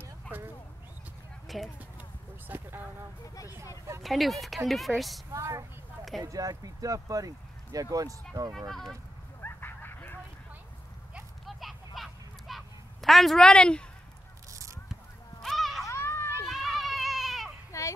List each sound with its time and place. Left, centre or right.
1.5 s speech: centre
2.0 s a sound: right
4.0 s speech: centre
5.3 s speech: right
8.5 s speech: centre
9.4 s a sound: left
11.4 s a sound: centre
14.5 s a sound: right
15.4 s music: centre
15.9 s children playing: left
16.4 s children playing: centre
17.6 s children playing: left